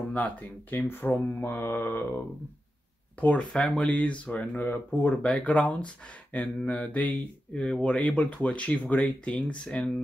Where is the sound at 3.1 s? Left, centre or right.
Centre.